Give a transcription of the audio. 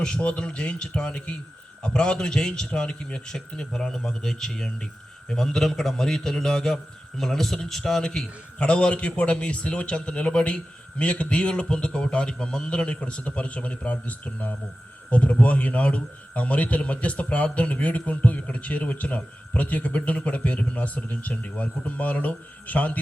శోధనలు జయించటానికి, అపరాధను జయించటానికి మీ యొక్క శక్తిని, బలాన్ని మాకు దయచేయండి. మేమందరం కూడా మరీ తల్లిలాగా మిమ్మల్ని అనుసరించడానికి, కడవారికి కూడా మీ సిలువ చెంత నిలబడి మీ యొక్క దీవెనలు పొందుకోవటానికి మమ్మందరినీ కూడా సిద్ధపరచమని ప్రార్థిస్తున్నాము. ఓ ప్రభువా, ఈనాడు ఆ మరియ తల్లి మధ్యస్థ ప్రార్థనను వేడుకుంటూ ఇక్కడ చేరి వచ్చిన ప్రతి ఒక్క బిడ్డను కూడా పేరు ఆశీర్వదించండి. వారి కుటుంబాలలో శాంతి.